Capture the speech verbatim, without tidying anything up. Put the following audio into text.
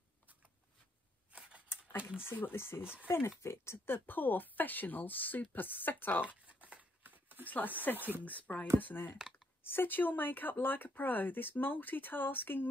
I can see what this is. Benefit, the Porefessional Super Setter. Looks like a setting spray, doesn't it? Set your makeup like a pro. This multitasking